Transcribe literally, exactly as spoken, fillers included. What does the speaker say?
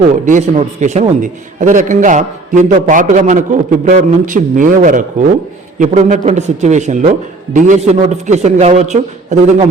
DSC notification ఉంది. అదే రకంగా దీంతో పాటుగా మనకు ఫిబ్రవరి నుంచి మే వరకు ఇప్పుడు ఉన్నటువంటి సిచ్యువేషన్లో డిఎస్సి నోటిఫికేషన్ కావచ్చు, అదేవిధంగా.